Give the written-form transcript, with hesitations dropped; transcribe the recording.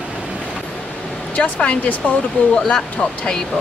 Just found this foldable laptop table.